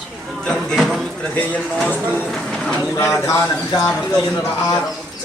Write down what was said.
மித்ரம் தேவம் மித்ரதேயன்னோஸ்து அனுராதானமிஷா வர்த்தயந்தா.